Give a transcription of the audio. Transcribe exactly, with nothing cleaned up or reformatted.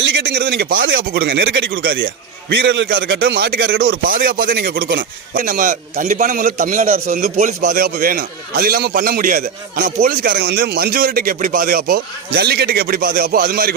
ஜல்லிக்கட்டுங்கிறது நீங்கள் பாதுகாப்பு கொடுங்க, நெருக்கடி கொடுக்காதீங்க. வீரர்களுக்காக இருக்கட்டும், மாட்டுக்காக இருக்கட்டும், ஒரு பாதுகாப்பாக தான் நீங்கள் கொடுக்கணும். நம்ம கண்டிப்பான முதல்ல தமிழ்நாடு அரசு வந்து போலீஸ் பாதுகாப்பு வேணும். அது இல்லாமல் பண்ண முடியாது. ஆனால் போலீஸ்காரங்க வந்து மஞ்சு விரட்டுக்கு எப்படி பாதுகாப்போ, ஜல்லிக்கட்டுக்கு எப்படி பாதுகாப்போ, அது மாதிரி.